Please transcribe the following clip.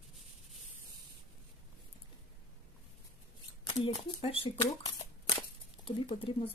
І який перший крок тобі потрібно